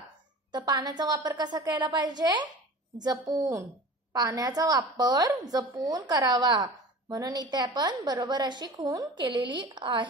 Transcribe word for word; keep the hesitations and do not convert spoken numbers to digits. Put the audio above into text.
तर पाण्याचा वापर कसा केला पाहिजे? जपून. पाण्याचा वापर जपून करावा, म्हणून इथे आपण बरोबर अशी खूण केलेली आहे.